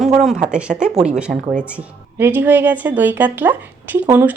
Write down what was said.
গরম ভাতের সাথে পরিবেশন করেছি। রেডি হয়ে গেছে দই কাতলা। ঠিক অনুষ্ঠান।